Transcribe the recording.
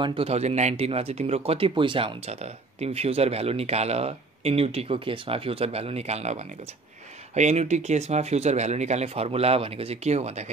2019मा चाहिँ तिम्रो कति पैसा हुन्छ त? तिमी फ्युचर भ्यालु निकाल। एन्युटीको केसमा फ्युचर भ्यालु निकाल्न भनेको छ। एन्युटी केसमा फ्युचर भ्यालु निकाल्ने फर्मुला भनेको चाहिँ के हो भन्दाखेरि।